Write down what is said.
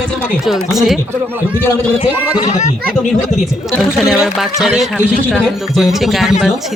চলছে। ওখানে আবার বাচ্চারা সামনে একটু আনন্দ করছে, গান বাজছিল।